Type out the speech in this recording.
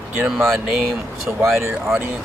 Getting my name to wider audience.